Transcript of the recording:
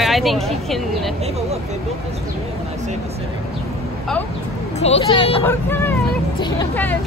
I think he can. Ava, look, they built this for me when I saved the city. Oh, Colton? Okay. Okay.